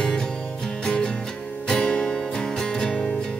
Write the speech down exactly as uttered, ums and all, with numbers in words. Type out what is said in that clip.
(no speech)